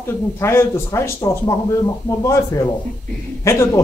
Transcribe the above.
Teil des Reichstags machen will, macht man einen Wahlfehler. Hätte der